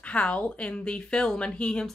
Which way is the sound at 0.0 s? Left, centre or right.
Left.